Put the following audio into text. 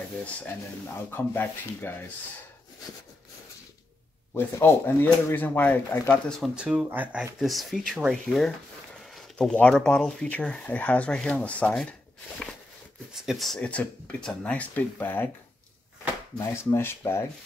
This, and then I'll come back to you guys with, oh, and the other reason why I got this one too, I this feature right here, the water bottle feature it has right here on the side, it's a nice big bag, nice mesh bag.